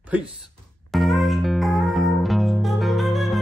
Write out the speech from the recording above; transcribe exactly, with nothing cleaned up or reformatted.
Peace.